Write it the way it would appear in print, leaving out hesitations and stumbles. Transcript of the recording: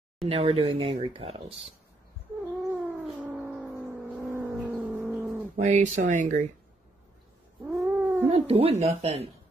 And now we're doing angry cuddles. Why are you so angry? I'm not doing nothing.